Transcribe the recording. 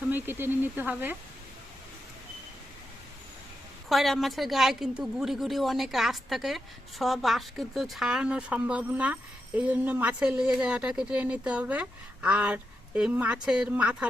প্রথমে কেটে নিতে হবে। খয়রা মাছের গায়ে কিন্তু গুড়ি গুড়ি অনেক আঁশ থাকে, সব আঁশ কিন্তু ছাড়ানো সম্ভব না, এই জন্য মাছের লেজে গাটা কেটে নিতে হবে। আর এই মাছের মাথা।